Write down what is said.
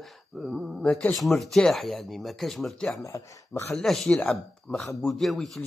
ما كاش مرتاح، يعني ما كاش مرتاح، ما خلاش يلعب، ما بوداوي.